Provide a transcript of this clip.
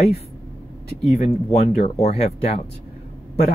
to even wonder or have doubts. But